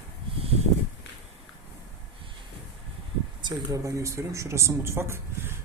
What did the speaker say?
Tekrardan gösteriyorum. Şurası mutfak.